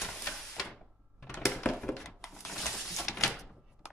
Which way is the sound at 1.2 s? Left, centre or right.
Centre.